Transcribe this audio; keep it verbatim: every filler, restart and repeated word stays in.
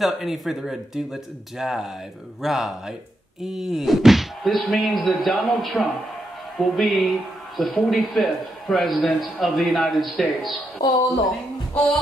Without any further ado, let's dive right in. This means that Donald Trump will be the forty-fifth President of the United States. Oh no. Oh.